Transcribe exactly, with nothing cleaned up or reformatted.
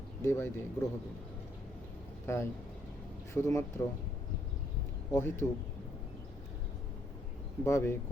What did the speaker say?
Day by day grow হবে। তাই শুধুমাত্র অহেতুকভাবে।